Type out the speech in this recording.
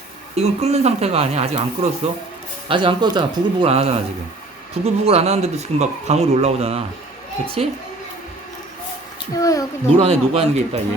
이건 끓는 상태가 아니야. 아직 안 끓었어. 아직 안 끓었잖아. 부글부글 안 하잖아, 지금. 부글부글 안 하는데도 지금 막 방울이 올라오잖아. 그치? 이거 여기 물 안에 녹아있는 게 있다, 얘.